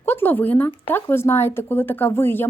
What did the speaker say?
Котловина, так, ви знаєте, коли така виямка.